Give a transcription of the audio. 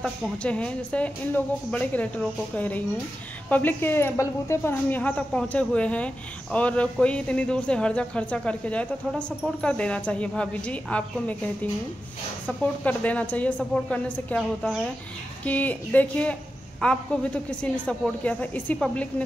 तक पहुँचे हैं। जैसे इन लोगों को, बड़े क्रिएटरों को कह रही हूँ, पब्लिक के बलबूते पर हम यहाँ तक पहुँचे हुए हैं और कोई इतनी दूर से हर्जा खर्चा करके जाए तो थोड़ा सपोर्ट कर देना चाहिए। भाभी जी आपको मैं कहती हूँ, सपोर्ट कर देना चाहिए। सपोर्ट करने से क्या होता है कि देखिए, आपको भी तो किसी ने सपोर्ट किया था, इसी पब्लिक ने।